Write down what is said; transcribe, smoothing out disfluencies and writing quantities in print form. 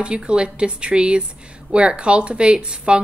Eucalyptus trees where it cultivates